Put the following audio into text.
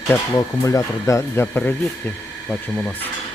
Теплоакумулятор для перевірки. Бачимо, у нас.